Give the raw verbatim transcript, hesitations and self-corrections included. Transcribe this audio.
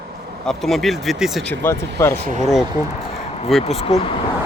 Автомобіль дві тисячі двадцять першого року випуску.